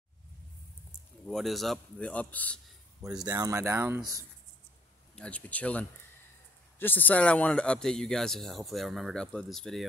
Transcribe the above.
What is up, the ups? What is down, my downs? I just be chilling. Just decided I wanted to update you guys. Hopefully I remember to upload this video.